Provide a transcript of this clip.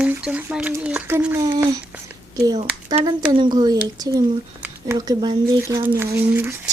좀 빨리 끝낼게요. 다른 때는 거의 액체괴물 이렇게 만들기 하면.